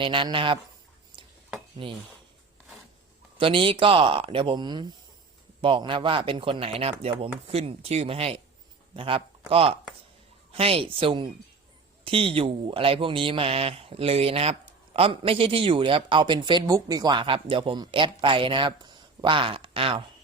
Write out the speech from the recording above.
ในนั้นนะครับ นี่ ตัวนี้ก็เดี๋ยวผม บอกนะว่าเป็นคนไหนนะครับ เดี๋ยวผมขึ้นชื่อมาให้ นะครับ ก็ ให้ส่ง ที่อยู่อะไรพวกนี้มาเลยนะครับอ๋อไม่ใช่ที่อยู่เลยครับ เอาเป็น Facebook ดีกว่าครับ เดี๋ยวผม add ไปนะครับ ว่าอ้าว